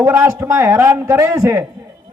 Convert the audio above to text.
સૌરાષ્ટ્રમાં હેરાન કરે છે.